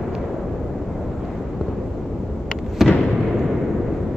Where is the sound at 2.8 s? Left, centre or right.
Centre.